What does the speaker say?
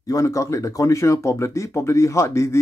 You want to calculate the conditional probability, probability heart disease.